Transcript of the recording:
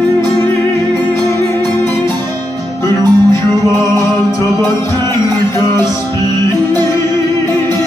Růžová tabatěrka spí.